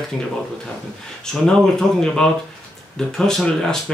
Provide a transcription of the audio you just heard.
About what happened. So now we're talking about the personal aspect.